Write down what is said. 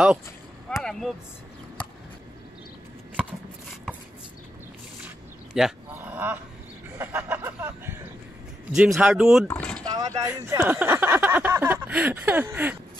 Oh. What a moves. Yeah. James Hardwood. Tawa dayon siya.